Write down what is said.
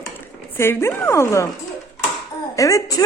Sevdin mi oğlum? Evet.